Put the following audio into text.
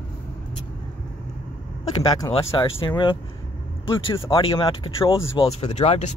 Looking back on the left side of our steering wheel, Bluetooth audio mounted controls, as well as for the drive display.